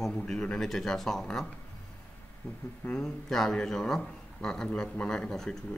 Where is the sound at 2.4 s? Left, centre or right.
Left.